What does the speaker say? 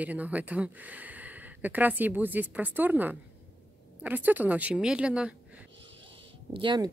Уверена в этом. Как раз ей будет здесь просторно. Растет она очень медленно. Диаметр.